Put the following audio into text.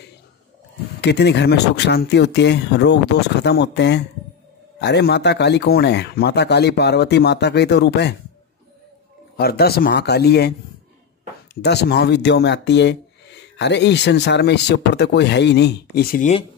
कितनी घर में सुख शांति होती है, रोग दोष खत्म होते हैं। अरे माता काली कौन है? माता काली पार्वती माता का ही तो रूप है। और 10 महाकाली है, 10 महाविद्याओं में आती है। अरे इस संसार में इससे ऊपर तो कोई है ही नहीं, इसलिए।